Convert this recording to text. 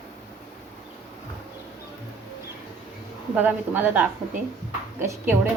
बघा, मी तुम्हाला दाखवते कशी केवढे.